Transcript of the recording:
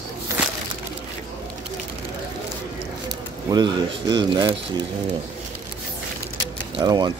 What is this? This is nasty as hell. I don't want.